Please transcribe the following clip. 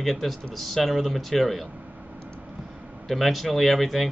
Get this to the center of the material. Dimensionally, everything.